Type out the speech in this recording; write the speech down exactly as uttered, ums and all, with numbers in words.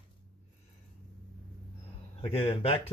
Okay, then back to